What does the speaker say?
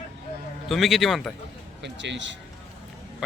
तुम्ही किती म्हणताय? 85.